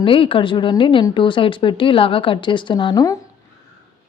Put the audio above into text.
ఇక్కడ చూడండి, నేను 2 సైడ్స్ పెట్టి ఇలాగా కట్ చేస్తున్నాను.